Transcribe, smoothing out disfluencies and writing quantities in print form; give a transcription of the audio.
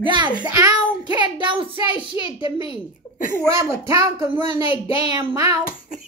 I don't care. Don't say shit to me. Whoever talking, run their damn mouth.